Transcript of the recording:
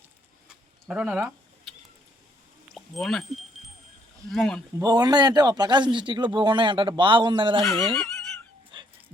అరుణారా? బాగున్నాయి. బాగున్నాయి అంటే ప్రకాశం డిస్టిక్లో బాగున్నాయి అంటే బాగుందనే దాన్ని.